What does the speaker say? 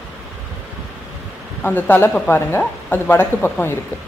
அந்த தலைப்பை பாருங்கள், அது வடக்கு பக்கம் இருக்குது.